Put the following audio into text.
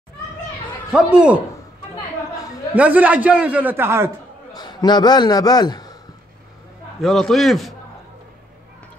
خبوا، نزل على الجنة، نزل لتحت. نابال نابال. يا لطيف.